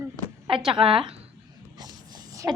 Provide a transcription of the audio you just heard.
At saka?